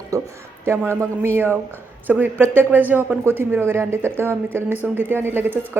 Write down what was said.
त्यामुळे मग मी सगळी प्रत्येक वेळेस जेव्हा आपण कोथिंबीर वगैरे आणली तर तेव्हा मी त्याला निसून घेते आणि लगेचच कट.